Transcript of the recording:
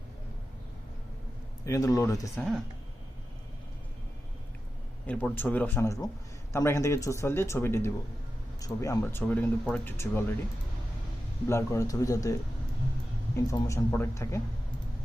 এটা কিন্তু লোড হইতেছে। হ্যাঁ, এরপর ছবির অপশান আসবো। তো আমরা এখান থেকে চুজ ফাইল দিয়ে ছবিটি দিব। ছবি, আমরা ছবিটা কিন্তু প্রোটেক্টেড ছবি, অলরেডি ব্লার করা ছবি, যাতে ইনফরমেশন প্রোটেক্ট থাকে।